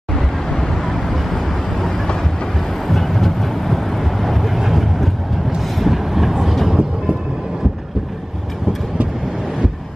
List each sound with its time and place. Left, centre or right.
0.1 s vehicle: centre
6.7 s train: right